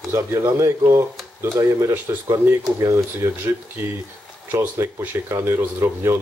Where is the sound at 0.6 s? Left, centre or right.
Right.